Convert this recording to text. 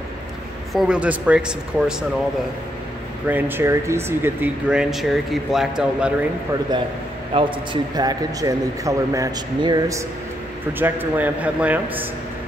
Four-wheel disc brakes, of course, on all the Grand Cherokees. You get the Grand Cherokee blacked out lettering, part of that altitude package, and the color matched mirrors. Projector lamp headlamps.